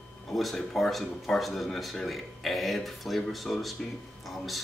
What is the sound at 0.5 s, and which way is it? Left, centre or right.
Speech, centre.